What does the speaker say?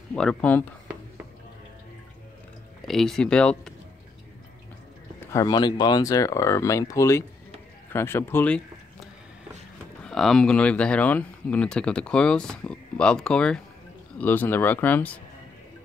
Water pump, AC belt, harmonic balancer or main pulley, crankshaft pulley. I'm gonna leave the head on. I'm gonna take off the coils, valve cover, loosen the rocker arms.